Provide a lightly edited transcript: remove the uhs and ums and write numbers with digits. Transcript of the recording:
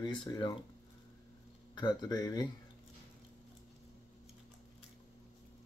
So you don't cut the baby.